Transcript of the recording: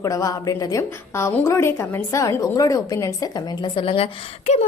கூடவா அப்படின்றதையும் உங்களுடைய கமெண்ட்ஸை அண்ட் உங்களுடைய ஒப்பீனியன்ஸை கமெண்ட்ல சொல்லுங்க. ஓகே.